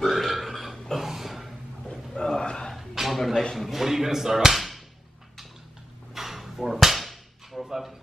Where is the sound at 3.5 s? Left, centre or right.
Centre.